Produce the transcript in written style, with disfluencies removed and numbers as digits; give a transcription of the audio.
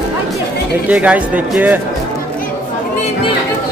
देखिए गाइस, देखिए।